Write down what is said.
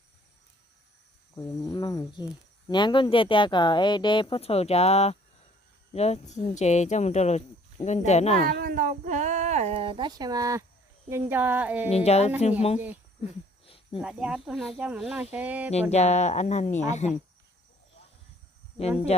Kuv yuav noj gì? Niam nkauj ntxias tias kom de pob txhaum cov zaub ci ntses coj mus rau nkauj ntxias noj. Nco nco xwb Hmoob. Nco nco ab nag niam. Nco nco.